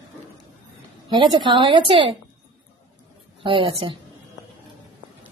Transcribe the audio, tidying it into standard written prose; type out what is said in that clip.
হয়ে গেছে, খাওয়া হয়ে গেছে, হয়ে গেছে।